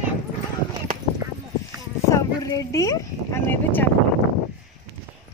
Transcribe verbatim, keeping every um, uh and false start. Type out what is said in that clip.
ସବୁ ରେଡି, ଆମେ ଏବେ ଚାଲିଲୁ।